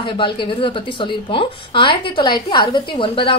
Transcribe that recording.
பால்கே விருதை பத்தி சொல்லியிருப்போம். 1969ஆம்.